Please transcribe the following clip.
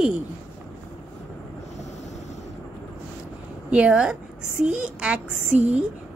Here CXC.